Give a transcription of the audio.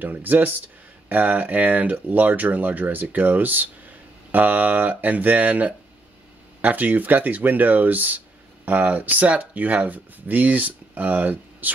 don't exist, and larger and larger as it goes. And then after you've got these windows set, you have these